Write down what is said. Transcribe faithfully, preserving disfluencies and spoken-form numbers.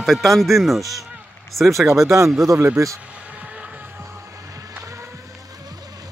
Καπετάν Ντίνος. Στρίψε καπετάν, δεν το βλέπεις.